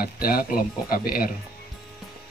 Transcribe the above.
Ada kelompok KBR.